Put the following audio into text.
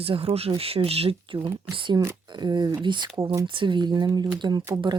Загрожує щось життю усім військовим, цивільним людям, побратимам.